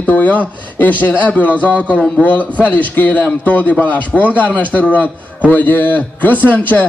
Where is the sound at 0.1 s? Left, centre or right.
Left.